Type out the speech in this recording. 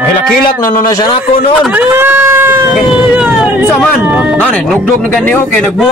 Hilak-hilak na nun na siya nako noon. Sa man? Nane, nugdog na gani okay, nagbuhat.